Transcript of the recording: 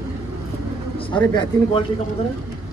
सारे बेहतरीन क्वालिटी कबूतर है।